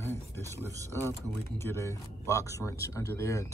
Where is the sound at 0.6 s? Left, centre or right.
Centre.